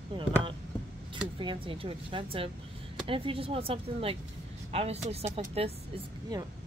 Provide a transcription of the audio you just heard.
You know, not too fancy and too expensive. And if you just want something like, obviously stuff like this is, you know,